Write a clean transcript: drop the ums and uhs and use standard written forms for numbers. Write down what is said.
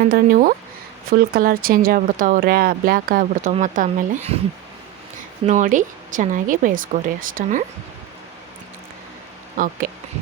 ಅಂದ್ರೆ ನೀವು full colour change ಆಗ್ಬಿಡ್ತಾವೆ, black ಆಗ್ಬಿಡ್ತಾವೆ. ಮತ್ತು ಆಮೇಲೆ ನೋಡಿ ಚೆನ್ನಾಗಿ ಬೇಯಿಸ್ಕೋರಿ ಅಷ್ಟನ. ಓಕೆ.